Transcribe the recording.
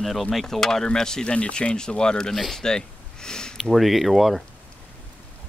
It'll make the water messy, then you change the water the next day. Where do you get your water?